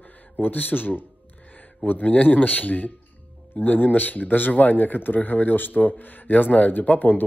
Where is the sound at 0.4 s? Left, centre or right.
Left.